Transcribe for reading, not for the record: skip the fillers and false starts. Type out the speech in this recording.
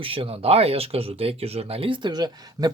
Да, я ж кажу, деякі журналісти вже не.